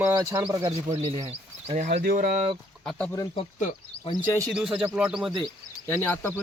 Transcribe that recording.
छान प्रकारची पडलेली आहे आणि हळदीवर आतापर्यंत फक्त 85 दिवसाच्या प्लॉटमध्ये यांनी आतापर्यंत.